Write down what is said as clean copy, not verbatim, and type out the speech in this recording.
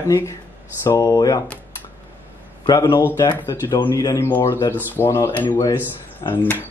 Technique. So yeah, grab an old deck that you don't need anymore, that is worn out anyways, and